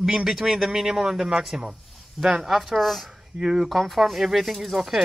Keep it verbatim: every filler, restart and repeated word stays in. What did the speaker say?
In between the minimum and the maximum. Then after you confirm everything is okay.